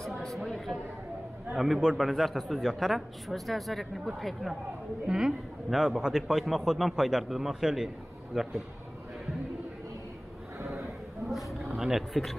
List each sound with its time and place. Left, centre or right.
0.2 s a sound: centre
1.5 s a man's voice: centre
11.7 s a man's voice: centre